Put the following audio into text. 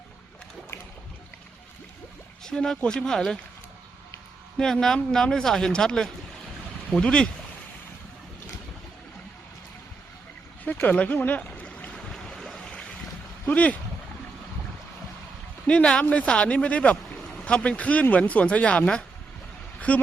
เชี่ยน่ากลัวชิบหายเลย เนี่ยน้ำในสระเห็นชัดเลย โหดูดิ เชี่ยเกิดอะไรขึ้นวะเนี่ย ดูดิ นี่น้ำในสระนี่ไม่ได้แบบทำเป็นคลื่นเหมือนสวนสยามนะ คือ